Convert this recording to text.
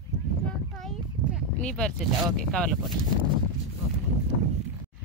நீ பறிச்சுட்ட. ஓகே, கவரில் போட்டு.